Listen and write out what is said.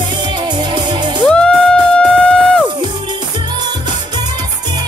Woo!